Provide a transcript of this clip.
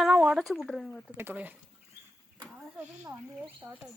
எல்லாம் உடச்சி போட்டுருவீங்க. தொலைய. அவசரத்துக்கு நான் வண்டியே ஸ்டார்ட் ஆகி.